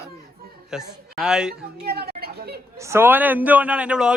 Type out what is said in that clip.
Hi Sona, എന്തുകൊണ്ടാണ് എന്റെ vlog?